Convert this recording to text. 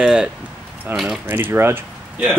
At, I don't know, Randy's garage? Yeah.